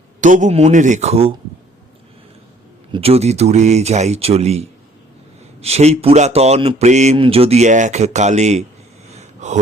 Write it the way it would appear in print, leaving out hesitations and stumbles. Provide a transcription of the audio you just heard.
তবু মনে রেখো, যদি দূরে যাই চলি, সেই পুরাতন প্রেম যদি এক কালে।